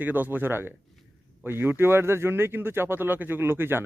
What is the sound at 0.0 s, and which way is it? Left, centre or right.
A man's voice, right.